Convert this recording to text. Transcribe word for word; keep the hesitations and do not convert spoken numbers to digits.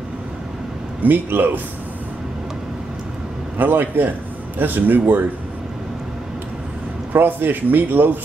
Meatloaf. I like that. That's a new word. Crawfish meatloaf.